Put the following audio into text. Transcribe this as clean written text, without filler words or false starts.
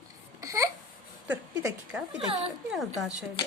Dur bir dakika, bir dakika. Biraz daha şöyle.